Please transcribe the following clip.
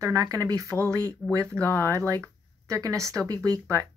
They're not going to be fully with God. Like, they're going to still be weak, but